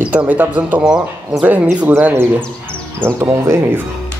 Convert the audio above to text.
E também tá precisando tomar um vermífugo, né, nega? Precisando tomar um vermífugo.